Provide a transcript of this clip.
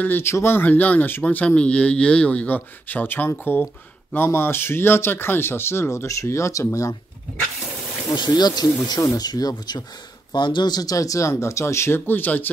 这里厨房很亮的，厨房上面也有一个小窗口。那么水压再看一下，4楼的水压怎么样？哦，水压挺不错的，水压不错。反正是在这样的，在鞋柜在这。